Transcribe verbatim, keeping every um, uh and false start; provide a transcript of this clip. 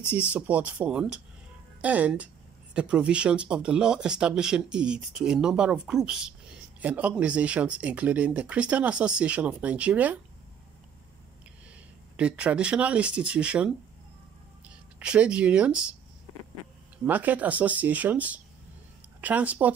Support Fund and the provisions of the law establishing it to a number of groups and organizations including the Christian Association of Nigeria, the traditional institution, trade unions, market associations, transport.